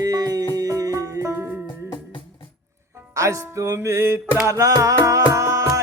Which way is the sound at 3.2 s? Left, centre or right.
Right.